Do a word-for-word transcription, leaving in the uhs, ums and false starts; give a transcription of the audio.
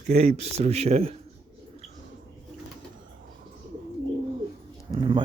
I pstrusie.